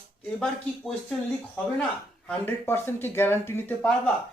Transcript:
এবার কি question leak হবে না? 100% কি গ্যারান্টি নিতে পারবা?